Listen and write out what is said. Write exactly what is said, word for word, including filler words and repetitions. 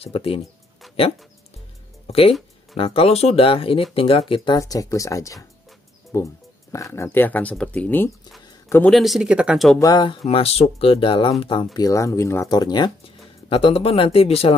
Seperti ini, ya. Oke. Nah, kalau sudah, ini tinggal kita checklist aja. Boom. Nah, nanti akan seperti ini. Kemudian di sini kita akan coba masuk ke dalam tampilan Winlatornya. Nah, teman-teman nanti bisa